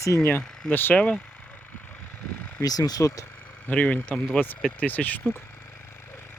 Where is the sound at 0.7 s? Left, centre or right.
Left.